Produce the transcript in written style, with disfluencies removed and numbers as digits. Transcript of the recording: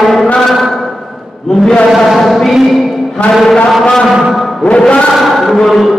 Ayeuna nu biasa sepi harita mah loba nu.